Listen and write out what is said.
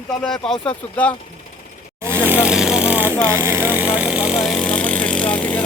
चालू आहे पावसात सुद्धा. पाहू शकता मित्रांनो, आता अतिक्रमण काढणं चालू आहे. कमल शेटचं अतिक्रमण.